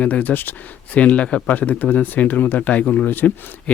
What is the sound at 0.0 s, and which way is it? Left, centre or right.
Speech, left.